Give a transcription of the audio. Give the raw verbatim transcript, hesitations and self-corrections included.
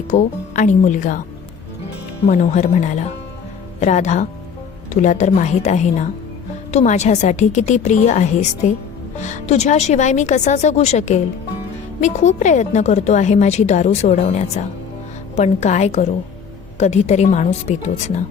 बायको आणि मुलगा. मनोहर म्हणाला, राधा, तुला तर माहीत आहे ना तू माझ्यासाठी किती प्रिय आहेस ते. तुझ्याशिवाय मी कसा जगू शकेल? मी खूप प्रयत्न करतो आहे माझी दारू सोडवण्याचा, पण काय करू, कधीतरी माणूस पितोच ना.